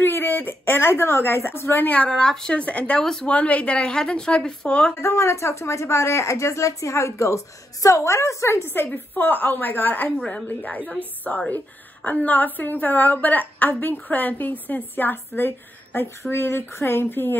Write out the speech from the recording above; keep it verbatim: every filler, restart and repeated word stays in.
Treated, and I don't know, guys, I was running out of options, and that was one way that I hadn't tried before. I don't want to talk too much about it. I just let's see how it goes. So what I was trying to say before, oh my god, I'm rambling, guys, I'm sorry. I'm not feeling very well, but I, I've been cramping since yesterday, like really cramping.